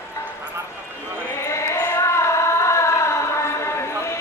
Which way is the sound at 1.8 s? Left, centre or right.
Left.